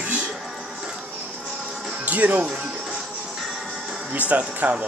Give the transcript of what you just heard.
Get over here. Restart the combo.